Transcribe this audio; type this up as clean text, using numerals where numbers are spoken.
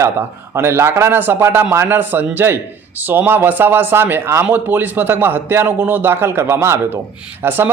હતા અને લાકડાના સપાટા મારનાર સંજય સોમા વસાવા સામે આમોદ પોલીસ મથકમાં હત્યાનો ગુનો દાખલ કરવામાં આવ્યો હતો. આ સમગ્ર